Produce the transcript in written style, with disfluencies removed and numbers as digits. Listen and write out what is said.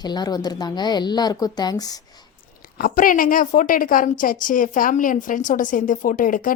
எல்லோரும் வந்திருந்தாங்க. எல்லாருக்கும் thanks. அப்புறம் என்னங்க, ஃபோட்டோ எடுக்க ஆரம்பிச்சாச்சு. ஃபேமிலி அண்ட் ஃப்ரெண்ட்ஸோடு சேர்ந்து ஃபோட்டோ எடுக்க.